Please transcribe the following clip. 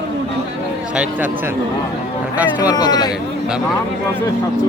60 চাচ্ছেন। আর কাস্টমার কত লাগে দাম? দাম?